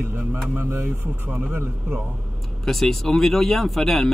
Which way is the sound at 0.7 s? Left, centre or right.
Right.